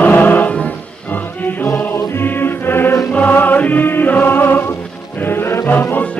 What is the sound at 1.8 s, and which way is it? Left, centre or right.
Music, left.